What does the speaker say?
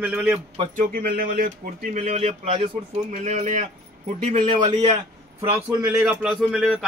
मिलने वाली है, बच्चों की मिलने वाली है, कुर्ती मिलने वाली है, palazzo suit full मिलने वाले हैं, हुडी मिलने वाली है, फ्रॉक सूट मिलेगा, प्लाजो मिलेगा।